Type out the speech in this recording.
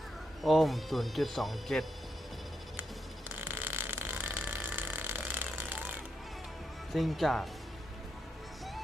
โอห์ม 0.27 ซึ่งจาก